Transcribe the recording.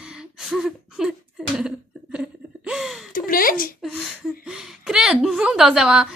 Tu plângi? Cred, nu-mi dau seama.